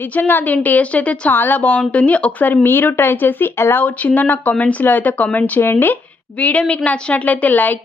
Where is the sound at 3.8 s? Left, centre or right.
Left.